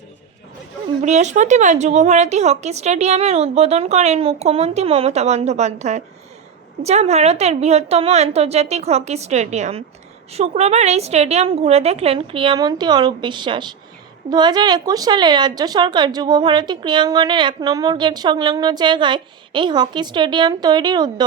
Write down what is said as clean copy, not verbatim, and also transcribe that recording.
বৃহস্পতিবার যুবভারতী হকি স্টেডিয়ামের উদ্বোধন করেন মুখ্যমন্ত্রী মমতা বন্দ্যোপাধ্যায়, যা ভারতের বৃহত্তম আন্তর্জাতিক হকি স্টেডিয়াম। শুক্রবার এই স্টেডিয়াম ঘুরে দেখলেন ক্রীড়ামন্ত্রী অরূপ বিশ্বাস। 2021 সালে রাজ্য সরকার যুবভারতী ক্রীড়াঙ্গনের 1 নম্বর গেট সংলগ্ন জায়গায় এই হকি স্টেডিয়াম তৈরির উদ্যোগ।